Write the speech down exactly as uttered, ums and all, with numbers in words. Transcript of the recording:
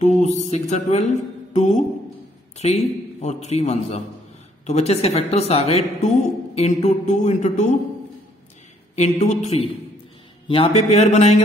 Two six twelve, two three और three one जा। तो बच्चे इसके फैक्टर्स आ गए two into two into two into three. यहाँ पे पेयर बनाएंगे।